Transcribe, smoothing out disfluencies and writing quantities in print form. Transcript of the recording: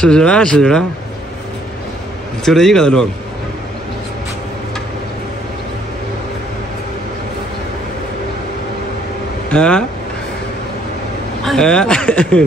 试试来，试试来，就这一个都中。啊，哎。